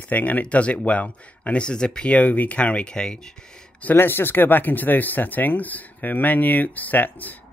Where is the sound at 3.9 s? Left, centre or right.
Left.